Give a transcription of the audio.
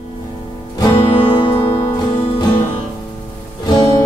(no speech)